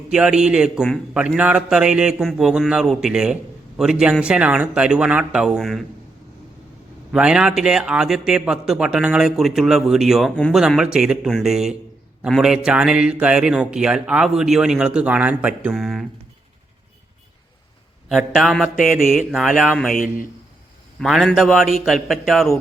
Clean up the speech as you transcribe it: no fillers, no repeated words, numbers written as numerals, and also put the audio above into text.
കുറ്റ്യാടിയിലേക്കും പടിഞ്ഞാറത്തറയിലേക്കും പോകുന്ന റൂട്ടിലെ ഒരു ജംഗ്ഷനാണ് തരുവണ ടൗൺ. വയനാട്ടിലെ ആദ്യത്തെ 10 പട്ടണങ്ങളെക്കുറിച്ചുള്ള വീഡിയോ മുമ്പ് നമ്മൾ ചെയ്തിട്ടുണ്ട്. നമ്മുടെ ചാനലിൽ കയറി നോക്കിയാൽ ആ വീഡിയോ നിങ്ങൾക്ക് കാണാൻ പറ്റും. എട്ടാമത്തേത് നാലാം മൈൽ. മാനന്തവാടി കൽപ്പറ്റ.